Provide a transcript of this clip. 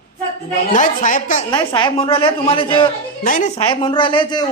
नाही साहेब, काय नाही, साहेब म्हणून राहिले तुम्हाला जे, नाही नाही, साहेब म्हणून राहिले जे.